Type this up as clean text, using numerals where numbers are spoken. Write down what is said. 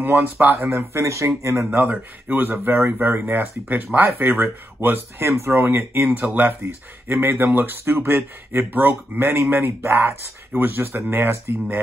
One spot and then finishing in another. It was a very, very nasty pitch. My favorite was him throwing it into lefties. It made them look stupid. It broke many, many bats. It was just a nasty, nasty